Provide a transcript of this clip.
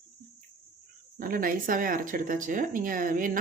நல்லா நைஸாகவே அரைச்சி எடுத்தாச்சு. நீங்கள் வேணுன்னா.